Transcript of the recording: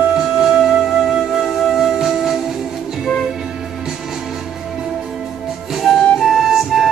(no speech)